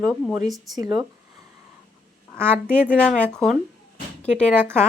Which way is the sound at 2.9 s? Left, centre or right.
Centre.